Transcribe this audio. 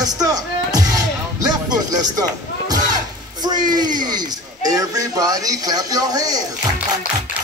Stomp. Left foot, left stomp. Freeze! Everybody clap your hands.